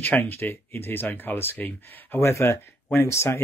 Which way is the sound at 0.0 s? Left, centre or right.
Left.